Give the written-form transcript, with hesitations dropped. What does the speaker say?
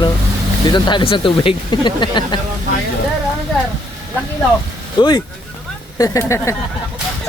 Dito ang tagas ng tubig. Sir, ano sir? Ilang kilo? Uy!